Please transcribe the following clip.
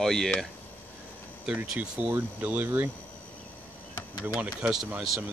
Oh yeah, 32 Ford delivery. I've been wanting to customize some of